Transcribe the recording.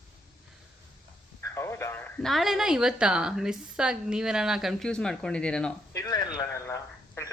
ಹೌದಾ? ನಾಳೆನಾ ಇವತ್ತಾ? ಮಿಸ್ ಆಗಿ ನೀವೇನ ಕನ್ಫ್ಯೂಸ್ ಮಾಡ್ಕೊಂಡಿದ್ದೀರೇನೋ. ಇಲ್ಲ ಇಲ್ಲ ಇಲ್ಲ.